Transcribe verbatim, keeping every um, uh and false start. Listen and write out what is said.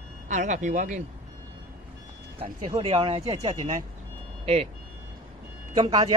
啊，咱共鼻无要紧。但这好料呢，这食一呢，欸，减加食。